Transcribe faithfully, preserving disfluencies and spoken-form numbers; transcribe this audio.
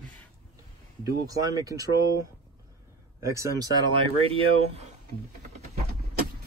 Dual climate control, X M satellite radio.